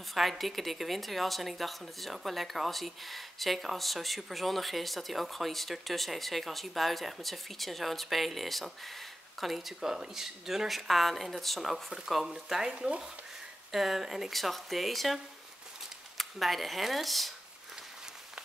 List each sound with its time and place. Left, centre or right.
0.1 s speech: centre
13.7 s speech: centre
16.2 s speech: centre